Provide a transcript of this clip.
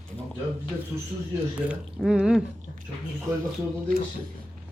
Tamam canım, biz de tuzsuz yiyoruz ya. Çok tuz koymak zorunda değilsin.